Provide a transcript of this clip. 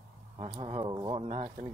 Oh, I'm not gonna.